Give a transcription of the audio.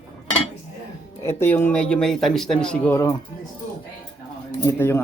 Ito yung medyo may tamis-tamis siguro. Ito yung